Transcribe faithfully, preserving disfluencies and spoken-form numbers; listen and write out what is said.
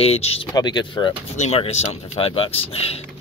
It's probably good for a flea market or something for five bucks.